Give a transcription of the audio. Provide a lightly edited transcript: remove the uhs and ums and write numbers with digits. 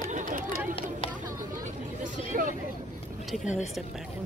I'll take another step back.